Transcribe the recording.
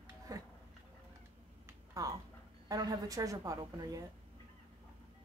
Oh, I don't have the treasure pot opener yet.